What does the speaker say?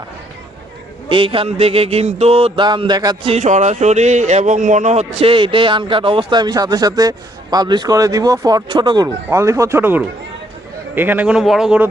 এইখান থেকে কিন্তু দাম দেখাচ্ছি সরাসরি, এবং মনে হচ্ছে এটাই আনকাট অবস্থা। আমি সাথে সাথে পাবলিশ করে দিব ফর ছোট গরু, অনলি ফর ছোট গরু। এখানে কোনো বড় গরুর।